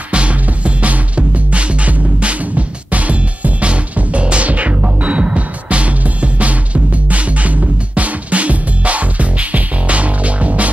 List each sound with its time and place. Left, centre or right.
0.1 s music: right